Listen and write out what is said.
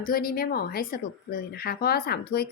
ถ้วยนี้แม่หมอให้สรุปเลยนะคะ เพราะว่า3ถ้วย